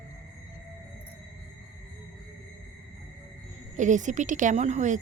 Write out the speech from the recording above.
রেসিপিটি কেমন হয়েছে?